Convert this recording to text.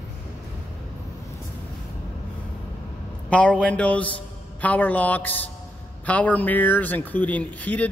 Power windows, power locks, power mirrors, including heated